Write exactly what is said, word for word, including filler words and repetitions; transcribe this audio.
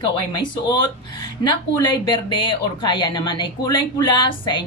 Ikaw ay may suot na kulay berde or kaya naman ay kulay pula sa.